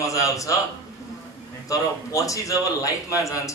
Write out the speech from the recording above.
मजा आउँछ, तर पछि जब लाइफमा जान्छ।